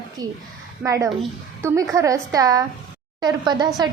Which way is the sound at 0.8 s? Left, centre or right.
Centre.